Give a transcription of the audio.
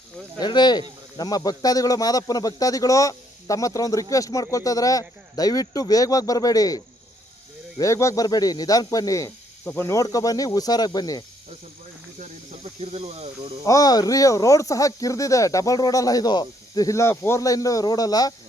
ಹೇಳ್ರಿ, ನಮ್ಮ ಭಕ್ತಾದಿಗಳು, ಮಾದಪ್ಪನ ಭಕ್ತಾದಿಗಳು ತಮ್ಮ ಹತ್ರ ಒಂದು ರಿಕ್ವೆಸ್ಟ್ ಮಾಡ್ಕೊಳ್ತಾ ಇದಾರೆ, ದಯವಿಟ್ಟು ವೇಗವಾಗಿ ಬರಬೇಡಿ, ವೇಗವಾಗಿ ಬರಬೇಡಿ, ನಿಧಾನಕ್ಕೆ ಬನ್ನಿ, ಸ್ವಲ್ಪ ನೋಡ್ಕೊ ಬನ್ನಿ, ಹುಷಾರಾಗಿ ಬನ್ನಿ. ಹಾಂ, ರೋಡ್ ಸಹ ಕಿರ್ದಿದೆ, ಡಬಲ್ ರೋಡಲ್ಲ ಇದು, ಇಲ್ಲ 4 ಲೈನ್ ರೋಡಲ್ಲ.